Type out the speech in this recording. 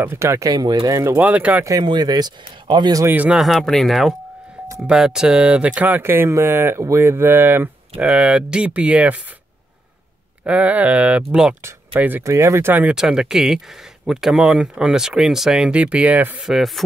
The car came with, and what the car came with is, obviously it's not happening now, but the car came with DPF blocked. Basically, every time you turn the key, would come on the screen saying DPF.